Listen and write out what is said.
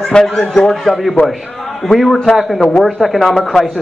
President George W. Bush. We were tackling the worst economic crisis.